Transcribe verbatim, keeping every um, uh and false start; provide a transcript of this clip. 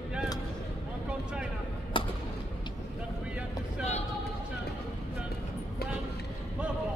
Games Hong Kong, China. The three and to serve, Chen Chen Guan, love.